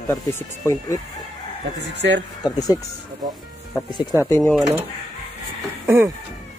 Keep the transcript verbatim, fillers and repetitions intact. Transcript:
thirty-six point eight. thirty-six, sir. thirty-six. Opo. thirty-six natin yung ano.